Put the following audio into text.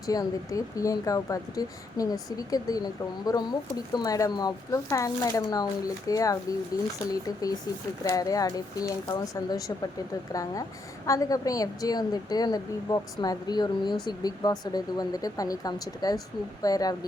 வந்துட்டு பிரியங்காவை பார்த்துட்டு, நீங்கள் சிரிக்கிறது எனக்கு ரொம்ப ரொம்ப பிடிக்கும் மேடம், அவ்வளோ ஃபேன் மேடம் நான் உங்களுக்கு அப்படி இப்படின்னு சொல்லிட்டு பேசிகிட்டு இருக்கிறாரு. அப்படியே பிரியங்காவும் சந்தோஷப்பட்டுட்டு இருக்கிறாங்க. அதுக்கப்புறம் எஃப்ஜே வந்துட்டு அந்த பி பாக்ஸ் மாதிரி ஒரு மியூசிக் பிக் பாஸோட இது வந்துட்டு பண்ணி காமிச்சிட்டு இருக்காரு. சூப்பர் அப்படி.